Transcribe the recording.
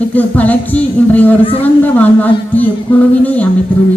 பழக்கி இன்றைய ஒரு சிறந்த வான்வாத்திய குழுவினை அமைத்துள்ளார்.